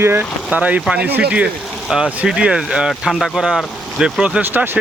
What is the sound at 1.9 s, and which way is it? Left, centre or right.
Speech, centre.